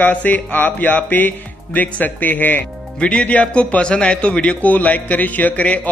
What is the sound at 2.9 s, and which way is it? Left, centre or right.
A man's voice, left.